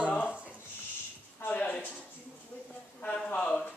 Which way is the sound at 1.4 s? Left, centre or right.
Left.